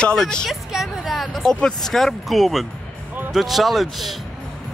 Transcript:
Challenge. Kisscam gedaan. Op het scherm komen. De challenge.